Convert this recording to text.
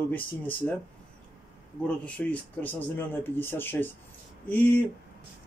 Гостиницы, да, город Уссурийск, Краснознаменная, 56. И